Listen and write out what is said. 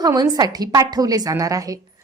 हवनसाठी पाठवले जाणार आहे.